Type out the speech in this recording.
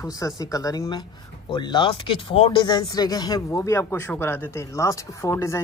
खूबसूरत सी कलरिंग में। और लास्ट के 4 डिज़ाइन रह गए हैं, वो भी आपको शो करा देते हैं। लास्ट के 4 डिज़ाइन।